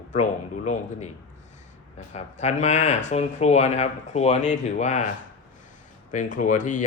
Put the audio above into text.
โปร่งดูโล่งขึ้นอีก นะครับถัดมาโซนครัวนะครับ ครัวนี่ถือว่า เป็นครัวที่